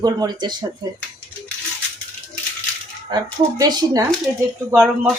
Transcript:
গোলমরিচের সাথে। আর খুব বেশি না, এই যে একটু গরম মশলা।